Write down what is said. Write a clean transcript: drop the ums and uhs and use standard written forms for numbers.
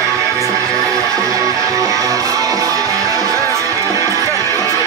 (no speech)